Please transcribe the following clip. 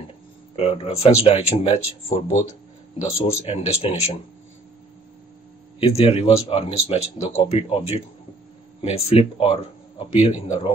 Reference direction match for both the source and destination. If they are reversed or mismatched, the copied object may flip or appear in the wrong.